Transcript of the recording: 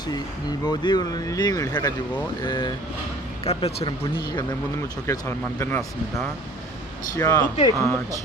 리모델링을 해가지고 카페처럼 분위기가 너무너무 좋게 잘 만들어놨습니다. 지하.